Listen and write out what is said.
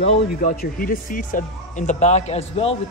Well, you got your heated seats in the back as well with